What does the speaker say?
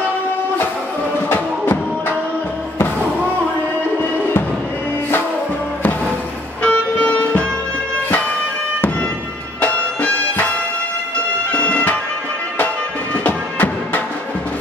(no speech)